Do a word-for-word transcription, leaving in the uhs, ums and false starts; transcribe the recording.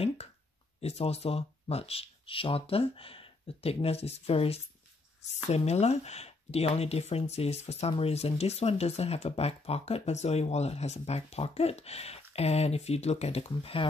Length is also much shorter. The thickness is very similar. The only difference is, for some reason, this one doesn't have a back pocket, but Zoe Wallet has a back pocket. And if you look at the comparison,